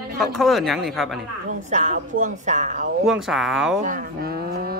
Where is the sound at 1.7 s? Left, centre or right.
Right.